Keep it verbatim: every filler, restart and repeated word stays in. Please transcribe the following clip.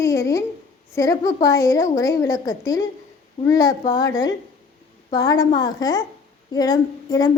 சிறப்புப் பாயிர உரை விளக்கத்தில் உள்ள பாடல் பாடமாக இடம் இடம்.